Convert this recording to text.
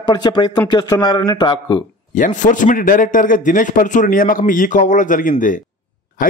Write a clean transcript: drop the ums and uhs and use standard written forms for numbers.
ఏర్పరిచే ప్రయత్నం చేస్తున్నారని talk. Enforcement డైరెక్టర్గా దినేష్ పరుచూరి నియామకం ఈ కోవలో జరిగింది.